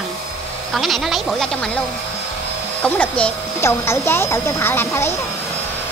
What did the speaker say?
Còn cái này nó lấy bụi ra cho mình luôn, cũng được việc. Chuồng tự chế, tự kêu thợ làm theo ý đó.